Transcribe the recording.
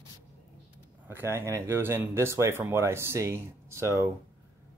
Okay, and it goes in this way from what I see. So.